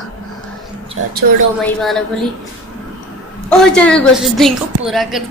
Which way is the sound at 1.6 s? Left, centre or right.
Centre.